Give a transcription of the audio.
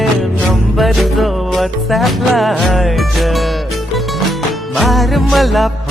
Number जो व्हॉट्सॲपला आहे ग, मार मला.